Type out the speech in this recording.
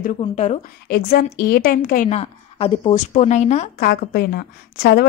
ఎదుర్కొంటారు. ఎగ్జామ్ ఏ టైంకైనా, అది పోస్ట్పోన్ అయినా కాకపోయినా చదవ.